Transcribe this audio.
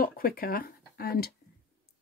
Lot quicker and